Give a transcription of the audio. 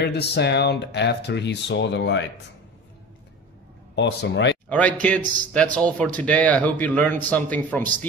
The sound after he saw the light. Awesome, right? All right, kids, that's all for today. I hope you learned something from Steve.